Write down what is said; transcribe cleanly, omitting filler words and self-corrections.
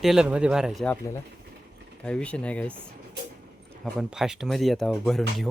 टेलरमध्ये भरायचे आपल्याला, काही विषय नाही गाईस. आपण फास्टमध्ये येत आहोत, भरून घेऊ.